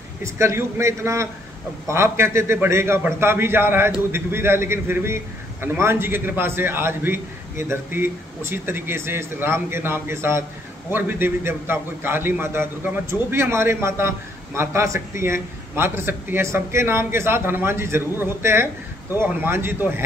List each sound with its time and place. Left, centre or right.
0.2 s a man's voice: right